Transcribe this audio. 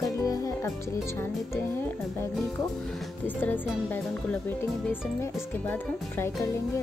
कर लिया है। अब चलिए छान लेते हैं बैगनी को। तो इस तरह से हम बैगन को लपेटेंगे बेसन में, उसके बाद हम फ्राई कर लेंगे।